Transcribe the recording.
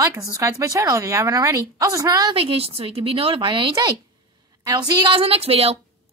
Like and subscribe to my channel if you haven't already. Also, turn on notifications so you can be notified any day. And I'll see you guys in the next video.